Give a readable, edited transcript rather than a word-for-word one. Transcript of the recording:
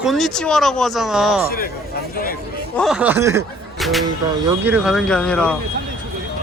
こんにちは라고 하잖아. 어, 아니. 저희가 여기를 가는 게 아니라.